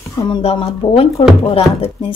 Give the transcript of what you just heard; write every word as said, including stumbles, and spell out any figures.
Vamos dar uma boa incorporada.